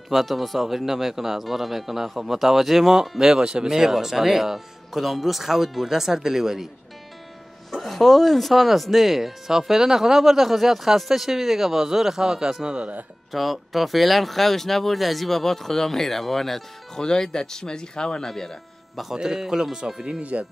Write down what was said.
خدمت مسافرین نمی‌کنه، از ما را می‌کنه. خب متوجه ما می‌باشه بسیار. می‌باشه نه؟ کدام روز خوت برده سر delivery؟ خب انسان است نه، تا فعلا خب نبرده، خب زیاد خسته شوی دیگه، با زور خواه کس نداره. تا فعلا خوش نبرده، از این به بعد خدا مهربان است. خدای در چشم از این خوا نبیاره، به خاطر کل مسافرین ایجاد.